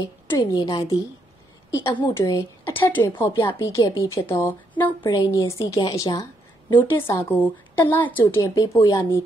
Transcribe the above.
တွေ့မြင်နိုင်သည်။ ဤအမှုတွင် အထက်တွင်ဖော်ပြပြီးခဲ့ပြီးဖြစ်သော နှုတ်ပဋိညာဉ်စည်းကမ်းအရ နိုတစ်စာကို တလကြိုတင်ပေးပို့ရမည်။